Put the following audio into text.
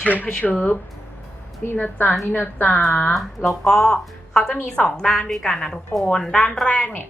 ชึบชึบ นี่นะจ๊ะนี่นะจ๊ะแล้วก็เขาจะมี2ด้านด้วยกันนะทุกคน ด้านแรกเนี่ย